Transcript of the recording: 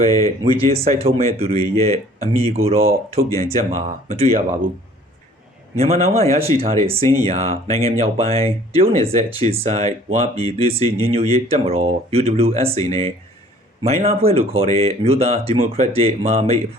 ငွေကြေးစိုက်ထုတ်မဲ့သူတွေရဲ့အမည်ကိုတော့ထုတ်ပြန်ချက်မှာမတွေ့ရပါဘူး။မြန်မာနောင်ကရရှိထားတဲ့စာရင်းအရနိုင်ငံမြောက်ပိုင်းတရုတ်နယ်စပ်အခြေစိုက်ဝပြည်သွေးစည်းညီညွတ်ရေးတပ်မတော် UWSA နဲ့မိုင်းလာဖွဲ့လို့ခေါ်တဲ့အမျိုးသားဒီမိုကရက်တစ်မဟာမိတ်။